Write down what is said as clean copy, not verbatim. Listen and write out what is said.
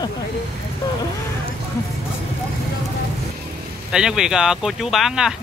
Đây nha quý vị, cô chú bán.